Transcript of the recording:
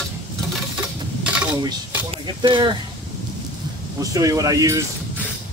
When I get there, we'll show you what I use.